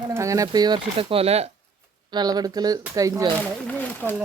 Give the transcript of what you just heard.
അങ്ങനെ അപ്പോൾ ഈ വർഷത്തെ കൊല വിളവെടുക്കൽ കഴിഞ്ഞോ? ഇനി ഈ കൊല്ലം.